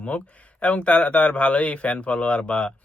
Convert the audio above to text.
মুখ এবং তার ভালোই ফ্যান ফলোয়ার বা